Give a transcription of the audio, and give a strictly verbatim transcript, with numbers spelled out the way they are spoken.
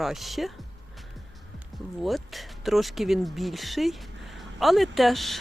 Краще. От, трошки він більший, але теж.